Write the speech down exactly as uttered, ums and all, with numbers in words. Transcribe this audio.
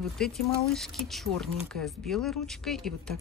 Вот эти малышки, черненькая с белой ручкой и вот